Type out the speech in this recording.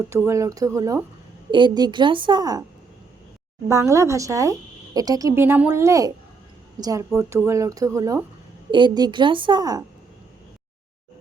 Portugal অর্থ হলো এ দিগ্রাসা। বাংলা ভাষায় এটা কি বিনামূল্যে, যার পর্তুগাল অর্থ হলো এ দিগ্রাসা।